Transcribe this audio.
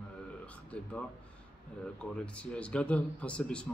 ხდება კორექცია. ეს გადაფასების.